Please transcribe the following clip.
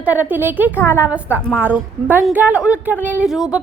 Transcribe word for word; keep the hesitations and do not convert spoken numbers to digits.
തരത്തിലേക്ക് കാലാവസ്ഥ മാറും. ബംഗാൾ ഉൾക്കടലിൽ രൂപ.